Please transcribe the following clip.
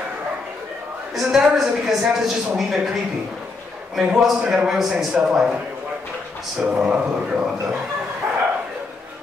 Is it that or is it because Santa's just a wee bit creepy? I mean, who else can get away with saying stuff like, "So I put a girl into"?